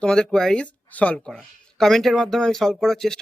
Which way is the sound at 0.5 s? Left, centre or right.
Left.